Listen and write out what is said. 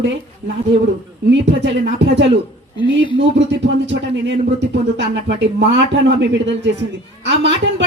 నా దేవుడు, నీ ప్రజలే నా ప్రజలు, నువ్వు మృతి పొంది చోట నేను మృతి పొందుతా అన్నటువంటి మాటను ఆమె విడుదల చేసింది. ఆ మాటను.